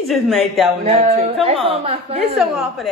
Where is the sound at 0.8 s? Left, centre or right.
Right.